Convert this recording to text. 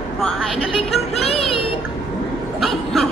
Finally complete. Not so.